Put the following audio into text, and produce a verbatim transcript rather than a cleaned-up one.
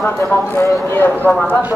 Comandante Monje y el comandante.